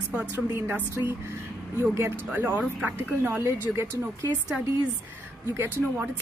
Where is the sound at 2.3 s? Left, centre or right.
Right.